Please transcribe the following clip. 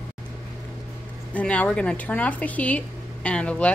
And now we're going to turn off the heat and let